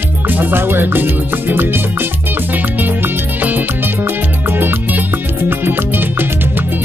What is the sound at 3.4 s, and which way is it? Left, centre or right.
Music, right.